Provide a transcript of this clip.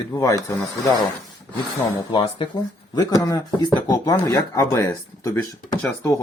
Відбувається у нас в удароміцному пластику, виконано із такого плану, як АБС. Тобі ж під час того,